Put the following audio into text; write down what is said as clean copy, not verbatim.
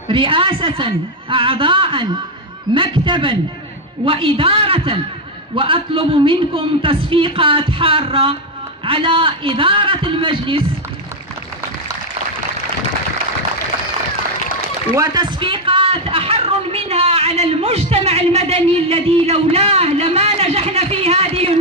رئاسة، أعضاء، مكتبا وإدارة، وأطلب منكم تصفيقات حارة على إدارة المجلس وتصفيقات أحر منها على المجتمع المدني الذي لولاه لما نجحنا في هذه.